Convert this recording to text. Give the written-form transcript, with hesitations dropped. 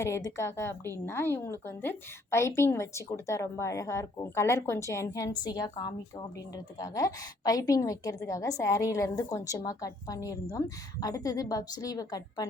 எதுக்காக அப்படின்னா இவங்களுக்கு வந்து பைப்பிங் வச்சு கொடுத்தா ரொம்ப அழகாக இருக்கும், கலர் கொஞ்சம் என்ஹான்சிங்காக காமிக்கும் அப்படின்றதுக்காக பைப்பிங் வைக்கிறதுக்காக சாரீலேருந்து கொஞ்சமாக கட் பண்ணியிருந்தோம். அடுத்தது பப் ஸ்லீவை கட் பண்ணி.